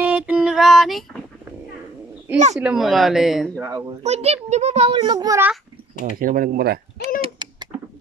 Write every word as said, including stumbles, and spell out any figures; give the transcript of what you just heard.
Tinirani. Eh, sila mukha rin. Kuya Jeff, di ba bawal magmura? Oh, sino ba nagmura? Ano?